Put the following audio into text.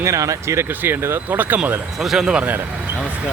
എങ്ങനെയാണ് ചീര കൃഷി ചെയ്യേണ്ടത് തുടക്കം മുതൽ സന്തോഷം എന്ന് പറഞ്ഞുതരാം. നമസ്കാരം.